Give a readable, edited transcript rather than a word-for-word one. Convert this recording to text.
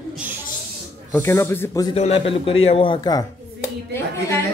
¿Por qué no pusiste una peluquería vos acá? Sí, aquí.